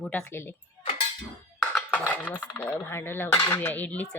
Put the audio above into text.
टाकलेले. मस्त भांडं लावून घेऊया इडलीचं.